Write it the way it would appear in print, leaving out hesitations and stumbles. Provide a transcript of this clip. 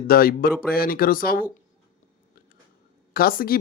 ಇಬ್ಬರು ಪ್ರಯಾಣಿಕರು ಸಾವು. ಖಾಸಗಿ.